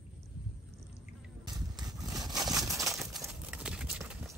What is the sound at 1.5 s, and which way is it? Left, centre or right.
Horse, centre.